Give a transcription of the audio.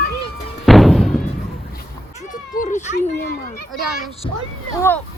Чого тут поручнів нема? Реально. О,